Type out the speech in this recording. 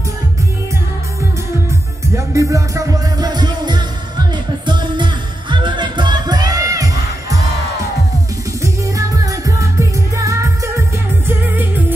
Yang di belakang boleh maju. Oleh pesona alunan kopi, irama kopi dangdut yang ceria.